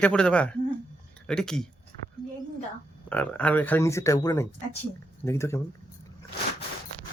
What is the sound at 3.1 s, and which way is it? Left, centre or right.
Speech, centre.